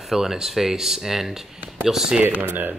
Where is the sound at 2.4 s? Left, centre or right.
Right.